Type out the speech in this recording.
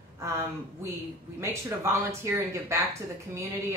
We make sure to volunteer and give back to the community.